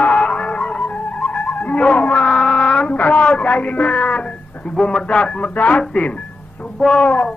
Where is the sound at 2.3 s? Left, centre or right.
Centre.